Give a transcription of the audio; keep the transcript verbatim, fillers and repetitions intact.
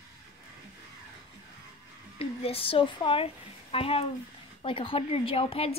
This so far. I have like a hundred gel pens.